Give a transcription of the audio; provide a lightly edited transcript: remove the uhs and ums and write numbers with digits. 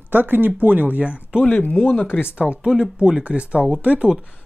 Так и не понял я, то ли монокристалл, то ли поликристалл. Вот это вот.